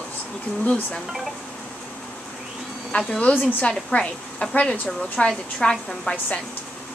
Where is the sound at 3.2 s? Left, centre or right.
Left.